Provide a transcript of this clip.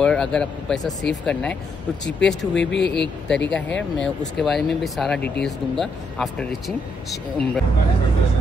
और अगर आपको पैसा सेव करना है तो चीपेस्ट वे भी एक तरीका है, मैं उसके बारे में भी सारा डिटेल्स दूंगा आफ्टर रीचिंग उमरन।